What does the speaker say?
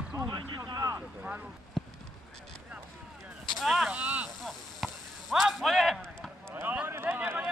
Moje!